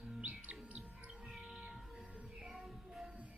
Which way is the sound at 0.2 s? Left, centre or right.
Right.